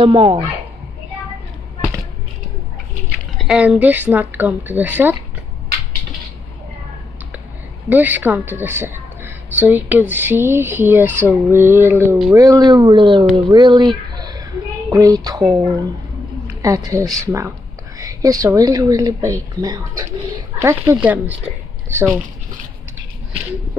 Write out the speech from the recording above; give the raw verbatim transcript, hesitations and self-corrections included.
Them all. And this not come to the set. This come to the set. So you can see he has a really, really, really, really great hole at his mouth. He has a really, really big mouth. Let me demonstrate. So.